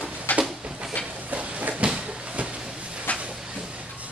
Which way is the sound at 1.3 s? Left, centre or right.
Right.